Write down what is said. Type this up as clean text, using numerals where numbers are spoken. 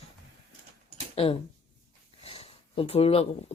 응. 그럼 보려고.